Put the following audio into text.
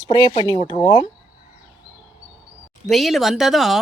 Spray பண்ணி விட்ருவோம். வெயில் வந்ததும்.